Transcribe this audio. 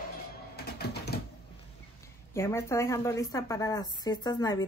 Ya me está dejando lista para las fiestas navideñas.